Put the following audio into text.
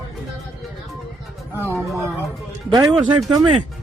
Driver સાહેબ તમે?